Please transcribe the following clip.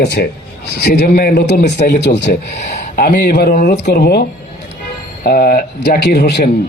গেছে, সেই জন্য নতুন স্টাইলে চলছে। আমি এবার অনুরোধ করব জাকির হোসেন।